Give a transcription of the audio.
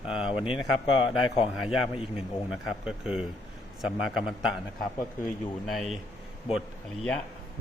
วันนี้นะครับก็ได้ของหายากมาอีกหนึ่งองค์นะครับ ก็คือสัมมากัมมันตะนะครับ ก็คืออยู่ในบทอริยะ